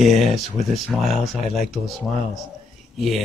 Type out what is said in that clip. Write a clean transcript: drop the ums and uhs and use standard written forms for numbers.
Yes, with the smiles. I like those smiles. Yeah.